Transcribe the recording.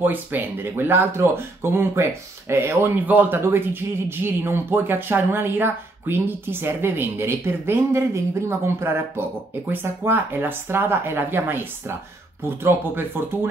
Puoi spendere, quell'altro comunque ogni volta dove ti giri ti giri non puoi cacciare una lira, quindi ti serve vendere e per vendere devi prima comprare a poco e questa qua è la strada, è la via maestra. Purtroppo per fortuna.